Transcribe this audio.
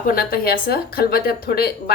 आपण आता हे असं खलबत्त्यात थोडे.